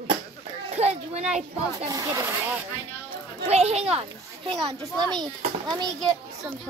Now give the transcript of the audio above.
Because when I poke, I'm getting water. Wait, hang on. Hang on. Just let me get some.